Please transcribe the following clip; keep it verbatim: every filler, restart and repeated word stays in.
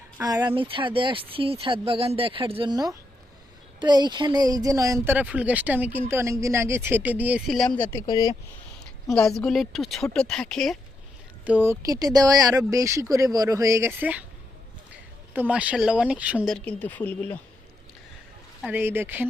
আর আমি ছাদে আসছি ছাদ বাগান দেখার জন্য। তো এইখানে এই যে নয়নতারা ফুল গাছটা আমি কিন্তু অনেকদিন আগে ছেটে দিয়েছিলাম, যাতে করে গাছগুলো একটু ছোট থাকে। তো কেটে দেওয়ায় আরও বেশি করে বড় হয়ে গেছে। তো মাশাআল্লাহ অনেক সুন্দর কিন্তু ফুলগুলো। আর এই দেখেন।